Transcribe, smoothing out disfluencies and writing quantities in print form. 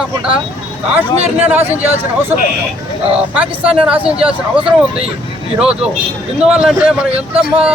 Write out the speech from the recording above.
కాకుండా కాశ్మీర్నే నాశనం చేయాల్సిన అవసరం, పాకిస్తాన్ని నాశనం చేయాల్సిన అవసరం ఉంది ఈరోజు. ఎందువల్లంటే మనం ఎంత.